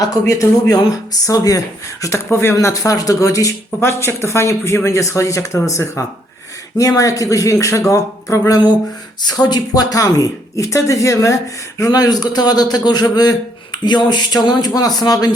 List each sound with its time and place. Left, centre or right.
0.0 s speech: left
2.7 s speech: left
3.8 s speech: left
6.7 s speech: left
9.2 s speech: left
11.8 s a man's voice: left